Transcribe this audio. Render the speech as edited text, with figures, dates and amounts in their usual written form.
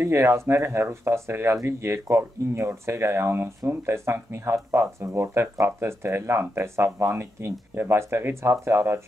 Երազները հեռուստասերիալի 209-րդ սերիայի անոնսում տեսանք մի հատված, որտեղ կարծես թե Էլան տեսավ Վանիկին, և այստեղից հարց է առաջ։